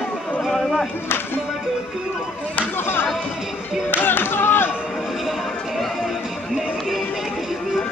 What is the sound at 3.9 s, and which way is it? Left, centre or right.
Music, left.